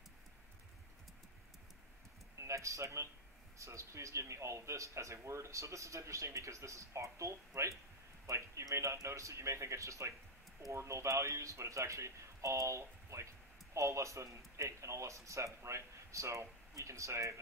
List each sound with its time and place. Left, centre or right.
2.3 s speech: right